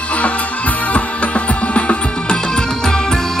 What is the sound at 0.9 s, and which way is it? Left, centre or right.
Music, left.